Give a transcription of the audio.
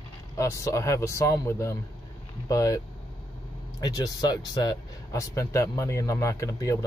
I have a song with them, but it just sucks that I spent that money and I'm not going to be able to.